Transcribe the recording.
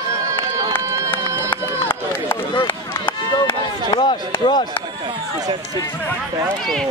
Siraj, Siraj. Is that 6 fouls or?